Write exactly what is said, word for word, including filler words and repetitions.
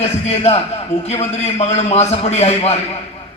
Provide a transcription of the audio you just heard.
സ്ഥിതി എന്താ? മുഖ്യമന്ത്രിയും മകളും മാസപ്പടിയായി മാറി.